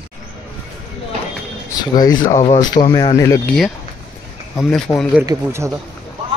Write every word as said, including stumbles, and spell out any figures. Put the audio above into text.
So guys आवाज़ तो हमें आने लग गई है, हमने फ़ोन करके पूछा था।